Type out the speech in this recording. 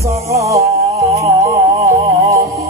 Songo.